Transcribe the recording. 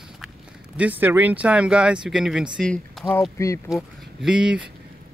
This is the rain time, guys. You can even see how people live.